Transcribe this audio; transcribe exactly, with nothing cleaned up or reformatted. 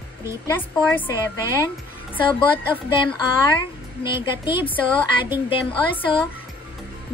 three plus four, seven. So, both of them are negative. So, adding them also,